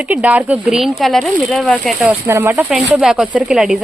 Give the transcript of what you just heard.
Dark green colour mirror work అయితే వస్తుంది అనమాట. ఫ్రంట్ బ్యాక్ వచ్చరికి ఇలా డిజైన్.